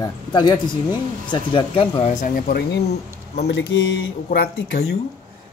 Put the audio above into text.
Nah, kita lihat di sini bisa dilihatkan bahwasanya power ini memiliki ukuran 3U.